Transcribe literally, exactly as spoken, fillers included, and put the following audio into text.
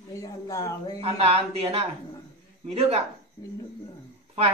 Ăn là ăn tiền ạ. Mỹ Đức ạ. Phải.